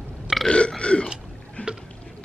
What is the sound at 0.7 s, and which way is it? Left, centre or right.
Burping, left.